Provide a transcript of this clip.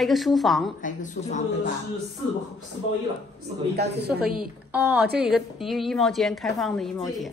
一个书房，还有一个书房，对吧？是四包一了，四合一。四合一。哦，这一个衣帽间，开放的衣帽间。